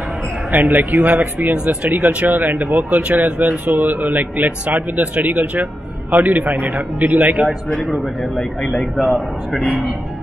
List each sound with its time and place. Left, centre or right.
0.5 s speech: right
7.9 s a man's voice: centre